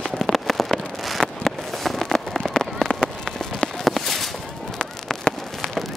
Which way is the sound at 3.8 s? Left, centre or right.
Centre.